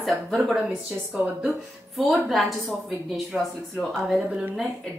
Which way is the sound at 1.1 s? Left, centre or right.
Centre.